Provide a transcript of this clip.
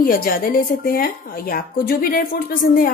या ज्यादा ले सकते हैं, या आपको जो भी ड्राई फ्रूट्स पसंद है।